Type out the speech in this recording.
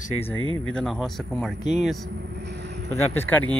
Vocês aí, vida na roça com Marquinhos. Fazer uma pescarinha.